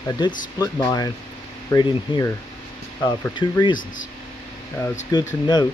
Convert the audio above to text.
I did split mine right in here for two reasons. It's good to note.